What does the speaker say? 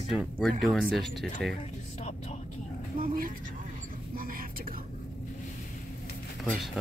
We're doing this today. Stop talking. Mom, I have to go. Plus.